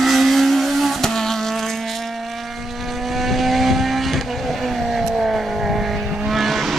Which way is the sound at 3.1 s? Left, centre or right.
Centre.